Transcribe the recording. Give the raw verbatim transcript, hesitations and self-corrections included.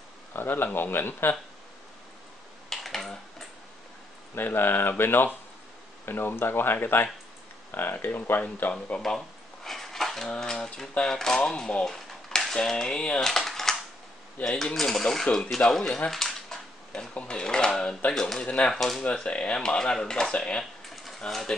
Nó rất là ngộ nghĩnh ha. À, đây là Venom. Venom chúng ta có hai cái tay, à, cái con quay hình tròn như quả bóng. À, chúng ta có một cái giấy giống như một đấu trường thi đấu vậy ha. Thì anh không hiểu là tác dụng như thế nào, thôi chúng ta sẽ mở ra rồi chúng ta sẽ à, tìm.